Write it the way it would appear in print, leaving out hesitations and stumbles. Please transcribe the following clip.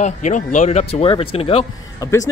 you know, load it up to wherever it's gonna go. A business.